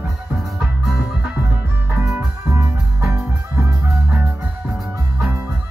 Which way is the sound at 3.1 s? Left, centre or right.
Right.